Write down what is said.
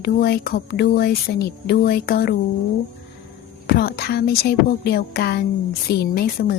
ด้วยคบด้วยสนิทด้วยก็รู้ เพราะถ้าไม่ใช่พวกเดียวกัน ศีลไม่เสมอ